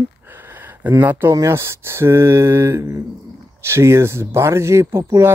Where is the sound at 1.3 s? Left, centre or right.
Right.